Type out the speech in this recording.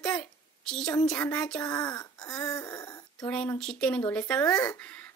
쥐 좀 잡아줘. 도라에몽 쥐 때문에 놀랬어.